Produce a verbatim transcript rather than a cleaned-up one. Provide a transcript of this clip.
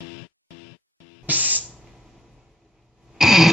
Psst.